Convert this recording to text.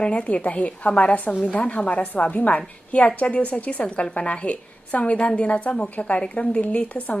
करण्यात येत आहे. हमारा संविधान हमारा स्वाभिमान ही आजच्या दिवसाची संकल्पना आहे. संविधान दिनाचा मुख्य कार्यक्रम दिल्ली इथं.